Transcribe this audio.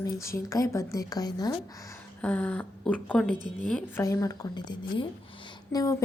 ಮೆಣಸಿನ್ಕಾಯಿ, ಬದನೆಕಾಯಿನ ಹುರ್ಕೊಂಡಿದ್ದೀನಿ, ಫ್ರೈ ಮಾಡ್ಕೊಂಡಿದ್ದೀನಿ. ನೀವು.